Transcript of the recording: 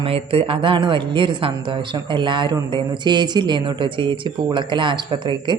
സമയത്ത് അതാണ് വലിയൊരു സന്തോഷം. എല്ലാവരും ഉണ്ടായിരുന്നു. ചേച്ചി ഇല്ലേന്നു കേട്ടോ. ചേച്ചി പൂളക്കൽ ആശുപത്രിക്ക്.